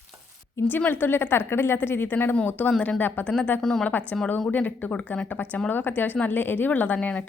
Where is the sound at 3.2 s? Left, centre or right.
Left.